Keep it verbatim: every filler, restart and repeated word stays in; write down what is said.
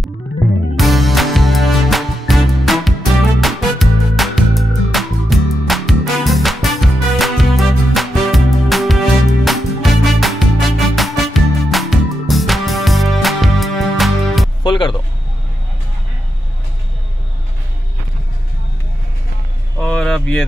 Full कर दो। और अब ये।